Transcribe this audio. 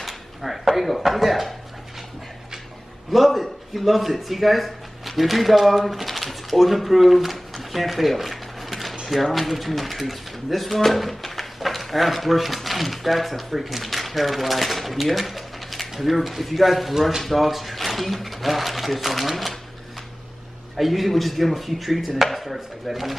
All right, there you go. See that? Love it. He loves it. See, guys? Give it to your dog. It's Odin approved. You can't fail. Yeah, I don't want to give too many treats from this one. I got to brush his teeth. That's a freaking terrible idea. If you guys brush your dog's teeth, wow, that saves so money. I usually would just give him a few treats and then he starts letting them.